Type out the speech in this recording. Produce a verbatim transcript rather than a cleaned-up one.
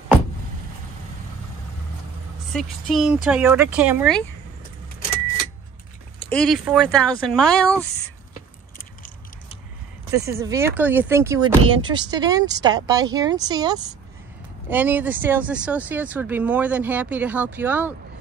sixteen Toyota Camry, eighty-four thousand miles. If this is a vehicle you think you would be interested in, stop by here and see us. Any of the sales associates would be more than happy to help you out.